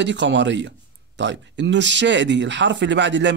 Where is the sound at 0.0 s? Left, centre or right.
Right.